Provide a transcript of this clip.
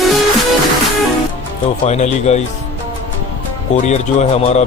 तो finally guys courier जो है हमारा।